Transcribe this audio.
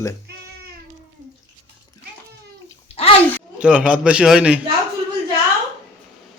চলো, রাত বেশি হয়নি। যাও চুলবুল যাও।